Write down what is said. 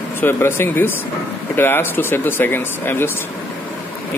So by pressing this, it will ask to set the seconds. I am just